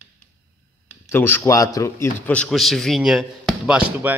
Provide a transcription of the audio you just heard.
Estão os quatro e depois com a chavinha debaixo do banco.